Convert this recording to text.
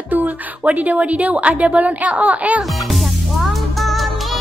Betul. Wadidaw, wadidaw, ada balon LOL.